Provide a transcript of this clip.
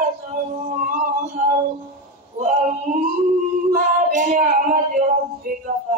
تنهر. وأما بنعمة ربك.